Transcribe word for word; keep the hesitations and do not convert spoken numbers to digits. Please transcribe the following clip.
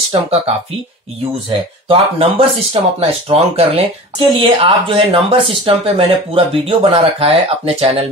System का काफी use है। तो आप नंबर सिस्टम अपना स्ट्रांग कर लें। इसके लिए आप जो है नंबर सिस्टम पे मैंने पूरा वीडियो बना रखा है अपने चैनल।